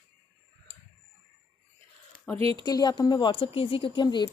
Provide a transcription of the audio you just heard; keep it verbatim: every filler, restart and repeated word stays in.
और रेट के लिए आप हमें व्हाट्सअप कीजिए, क्योंकि हम रेट।